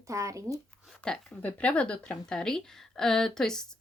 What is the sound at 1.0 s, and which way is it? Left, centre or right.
A woman's voice, centre.